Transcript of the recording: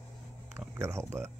Oh, gotta hold that.